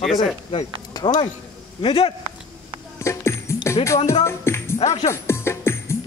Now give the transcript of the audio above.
ঠিক আছে? যাই, rolling, music, 3, 2, 1, 0, action.